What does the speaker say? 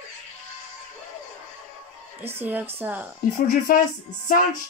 Et c'est là que ça... Il faut que je fasse 5.